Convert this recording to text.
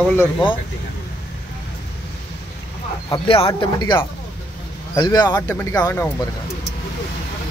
லெவலில் இருக்கும். அப்படியே ஆட்டோமேட்டிக்காக அதுவே ஆட்டோமேட்டிக்காக ஆன் ஆகும் பாருங்கள்.